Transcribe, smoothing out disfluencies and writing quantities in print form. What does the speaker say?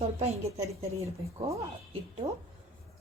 ಸ್ವಲ್ಪ ಹಿಂಗೆ ತರಿ ತರಿ ಇರಬೇಕು ಹಿಟ್ಟು.